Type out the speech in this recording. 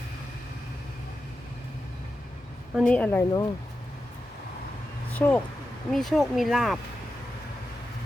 อันนี้อะไรเนาะ โชค มีโชค มีลาภ